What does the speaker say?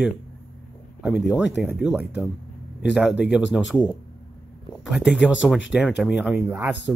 I mean, the only thing I do like them is that they give us no school. But they give us so much damage. I mean, that's the